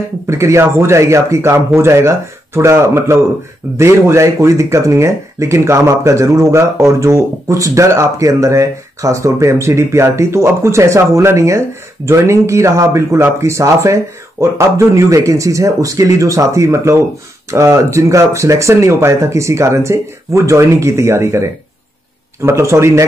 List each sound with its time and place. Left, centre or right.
0.3 s speech: right